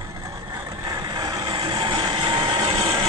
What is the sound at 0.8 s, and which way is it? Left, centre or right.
Vehicle, right.